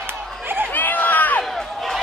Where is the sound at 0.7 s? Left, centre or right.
Left.